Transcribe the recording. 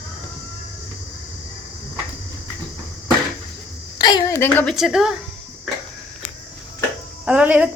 ಅಯ್ಯೋ, ಇದೆಂಗ ಬಿಚ್ಚದು? ಅದರಲ್ಲಿ ಇರುತ್ತೆ.